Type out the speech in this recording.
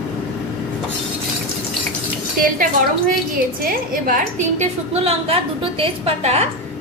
তেলটা গরম হয়ে গিয়েছে। এবার 3টে শুকনো লঙ্কা, 2টো তেজপাতা।